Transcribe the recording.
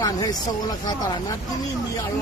ลาดไฮโซราคาตลาดนัดที่นี่มีอะไร